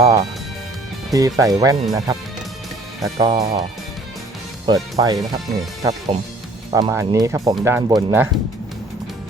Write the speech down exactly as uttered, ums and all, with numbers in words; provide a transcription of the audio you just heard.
ที่ใส่แว่นนะครับ แล้วก็ เปิดไฟนะครับนี่ครับผมประมาณนี้ครับผมด้านบนนะ